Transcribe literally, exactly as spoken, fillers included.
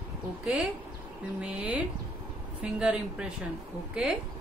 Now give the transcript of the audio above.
Okay, we made finger impression. Okay.